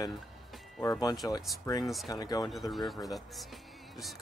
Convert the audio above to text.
Where a bunch of like springs kind of go into the river that's just